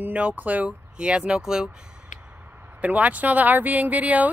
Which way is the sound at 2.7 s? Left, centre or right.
Right.